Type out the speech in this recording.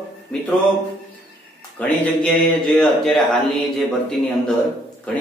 મિત્રો, ઘણી જગ્યાએ જે અત્યારે હાલની જે ભરતીની અંદર ઘણી